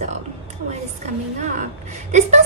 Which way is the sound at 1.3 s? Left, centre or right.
Right.